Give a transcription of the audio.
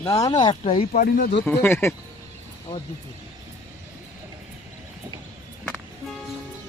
না না, একটাই পারি না ধরতে, আবার দুটো।